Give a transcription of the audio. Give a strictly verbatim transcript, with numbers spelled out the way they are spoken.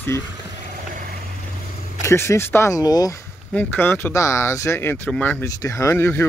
Que se instalou num canto da Ásia, entre o Mar Mediterrâneo e o Rio.